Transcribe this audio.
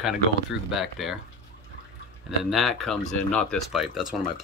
Kind of going through the back there. And then that comes in, not this pipe, that's one of my